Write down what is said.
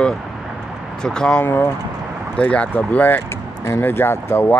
Tacoma, they got the black and they got the white.